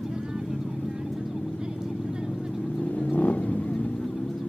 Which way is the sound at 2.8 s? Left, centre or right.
Left.